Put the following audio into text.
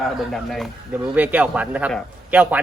เบิ่งด้านใน เดี๋ยวเวแก้วขวัญนะครับ ครับ แก้วขวัญ